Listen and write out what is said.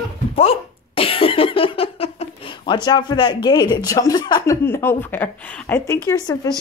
Whoop! Watch out for that gate. It jumps out of nowhere. I think you're sufficient.